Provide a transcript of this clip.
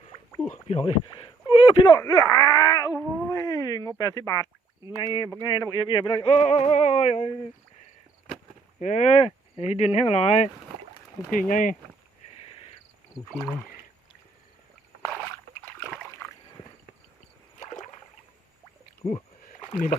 พี่น้องเอ้ย พี่น้อง โอ้ย งบ 80 บาท ไง บักไงนะ บักเอฟเอฟไปเลย โอ้ย เอ้ย ไอ้ดินแห้งหลาย ลูกพี่ไง ลูกพี่ไง อู้ นี่บัก